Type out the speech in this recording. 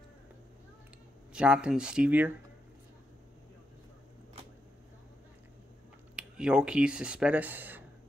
Jonathan Stiever. Yoeilin Cespedes.